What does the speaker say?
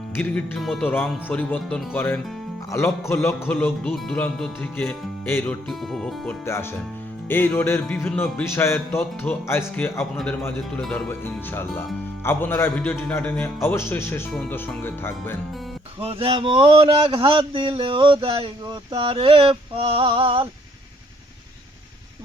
গিরগিটির মতো রং পরিবর্তন করেন। লক্ষ লক্ষ লোক দূর দূরান্ত থেকে এই রোডটি উপভোগ করতে আসেন। এই রোডের বিভিন্ন বিষয়ের তথ্য আজকে আপনাদের মাঝে তুলে ধরবো ইনশাল্লাহ। আপনারা ভিডিওটি না টেনে অবশ্যই শেষ পর্যন্ত সঙ্গে থাকবেন। যেমন আঘাত দিলেও দেয় গো তারে ফল।